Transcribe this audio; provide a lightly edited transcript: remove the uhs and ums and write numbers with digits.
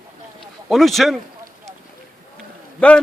Onun için ben